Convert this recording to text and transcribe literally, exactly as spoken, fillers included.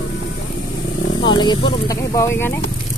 Mao lagi po, rumta kay bawi nga ni.